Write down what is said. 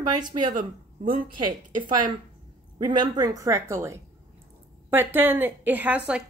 Reminds me of a mooncake, if I'm remembering correctly. But then it has like